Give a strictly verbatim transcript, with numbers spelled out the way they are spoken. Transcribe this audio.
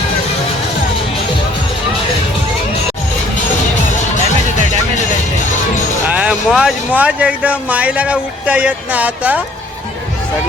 मौज मौज एकदम. माईला काय उठता येत ना आता.